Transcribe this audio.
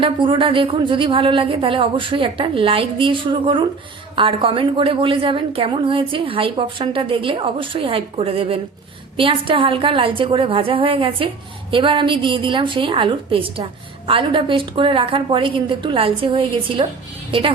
পুরোটা দেখুন, যদি ভালো লাগে তাহলে অবশ্যই একটা লাইক দিয়ে শুরু করুন আর কমেন্ট করে বলে যাবেন কেমন হয়েছে। হাইপ অপশানটা দেখলে অবশ্যই হাইপ করে দেবেন। পেঁয়াজটা হালকা লালচে করে ভাজা হয়ে গেছে। এবার আমি দিয়ে দিলাম সেই আলুর পেস্টটা। আলুটা পেস্ট করে রাখার পরে কিন্তু একটু লালচে হয়ে গেছিল। এটা।